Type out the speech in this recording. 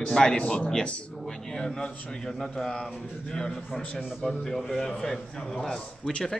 By default, yes. When you You're not concerned about the opera effect. Which effect?